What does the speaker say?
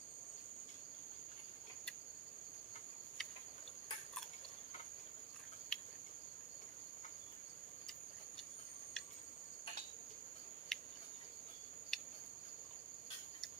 (no speech)